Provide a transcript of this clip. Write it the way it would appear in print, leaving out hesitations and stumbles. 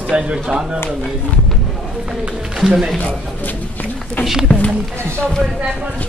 Change your channel, maybe. Riesci a riprenderli.